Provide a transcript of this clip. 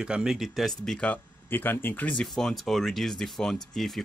You can make the text bigger. You can increase the font or reduce the font if you